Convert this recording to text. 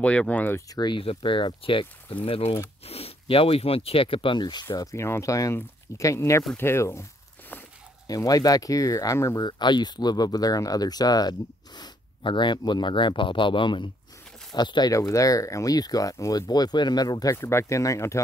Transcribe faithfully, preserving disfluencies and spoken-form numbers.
Probably over one of those trees up there. I've checked the middle. You always want to check up under stuff, you know what I'm saying? You can't never tell. And way back here, I remember I used to live over there on the other side, my grand with my grandpa, Paul Bowman. I stayed over there, and we used to go out in the woods. Boy, if we had a metal detector back then, there ain't no telling.